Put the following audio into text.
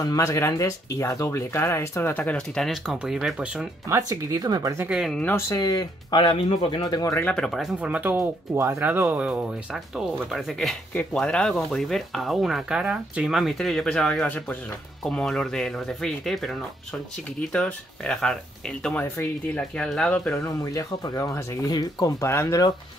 Son más grandes y a doble cara. Estos de Ataque de los Titanes, como podéis ver, pues son más chiquititos. Me parece que no sé ahora mismo porque no tengo regla, pero parece un formato cuadrado exacto. Me parece que cuadrado, como podéis ver, a una cara. Sin más misterio, yo pensaba que iba a ser pues eso, como los de Fairy Tail, pero no, son chiquititos. Voy a dejar el tomo de Fairy Tail aquí al lado, pero no muy lejos porque vamos a seguir comparándolo.